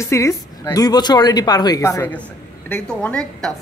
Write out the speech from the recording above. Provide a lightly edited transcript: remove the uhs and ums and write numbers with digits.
Series 2 বছর already পার হয়ে গেছে। এটা কিন্তু অনেক টাফ।